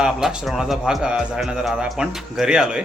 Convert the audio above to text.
आपला श्रवणाचा भाग झाल्यानंतर आता आपण घरी आलोय.